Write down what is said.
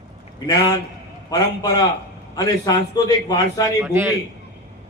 જ્ઞાન, પરંપરા અને સાંસ્કૃતિક વારસાની ભૂમિ.